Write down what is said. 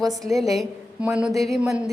वसलेले मनुदेवी मंदिर.